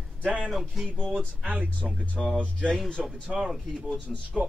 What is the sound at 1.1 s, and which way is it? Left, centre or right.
Speech, right.